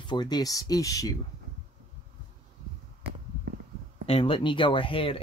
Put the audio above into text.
For this issue. And let me go ahead